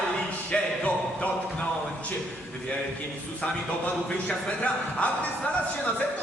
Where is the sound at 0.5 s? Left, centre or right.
Centre.